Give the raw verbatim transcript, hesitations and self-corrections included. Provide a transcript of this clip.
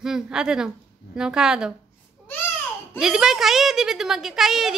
হুম, হাতে নাও, নাও খাওয়া দাও। দিদিভাই খাইয়ে দিবে তোমাকে, খাইয়ে।